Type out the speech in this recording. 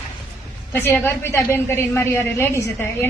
પછી એક અર્પિતાબેન કરીને મારી હારે લેડીઝ હતા.